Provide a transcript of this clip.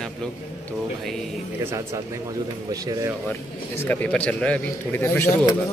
आप लोग तो भाई मेरे साथ साथ में मौजूद है मुबश्शिर है और इसका पेपर चल रहा है, अभी थोड़ी देर में शुरू होगा।